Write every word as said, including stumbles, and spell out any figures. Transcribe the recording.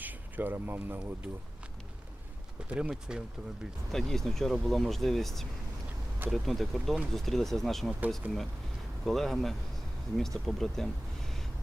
Вчора мав нагоду отримати цей автомобіль. Так, дійсно, вчора була можливість перетнути кордон, зустрілися з нашими польськими колегами з міста побратим.